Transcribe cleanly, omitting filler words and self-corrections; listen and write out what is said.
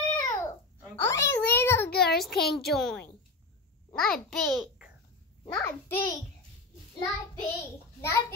Okay. Only little girls can join. Not big. Not big. Not big. Not big.